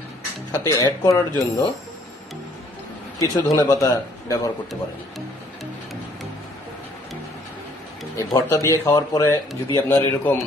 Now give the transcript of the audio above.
সাথে অ্যাড করার জন্য কিছু ধনেপাতা ব্যবহার করতে পারেন। এই ভর্তা দিয়ে খাওয়ার পরে যদি আপনার এরকম